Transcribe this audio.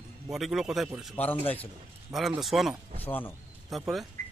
বডিগুলো কোথায় পড়েছিল? বারান্দায় ছিল। বারান্দা শোয়ানো? শোয়ানো। তারপরে?